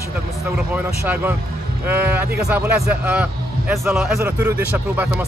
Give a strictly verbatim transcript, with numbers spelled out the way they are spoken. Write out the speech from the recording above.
Most az Európa-bajnokságon. Hát igazából ezzel, ezzel, a, ezzel a törődéssel próbáltam.